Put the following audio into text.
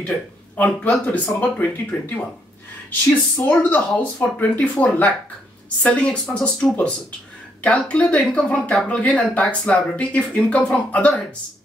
On 12th December 2021. She sold the house for 24 lakh, selling expenses 2%. Calculate the income from capital gain and tax liability if income from other heads.